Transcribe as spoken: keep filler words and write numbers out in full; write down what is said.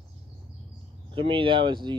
To me, that was the